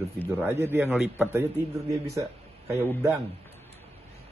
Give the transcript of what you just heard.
Tidur aja dia, ngelipat aja tidur dia bisa kayak udang.